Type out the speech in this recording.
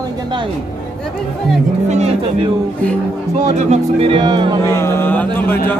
Ingia ndani. Tufanye interview. Sote tunakusubiria wewe mami. Namba.